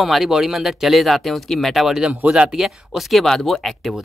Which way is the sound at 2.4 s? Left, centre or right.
Centre.